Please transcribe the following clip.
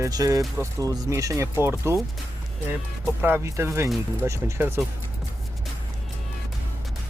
Czy po prostu zmniejszenie portu poprawi ten wynik. 25 Hz.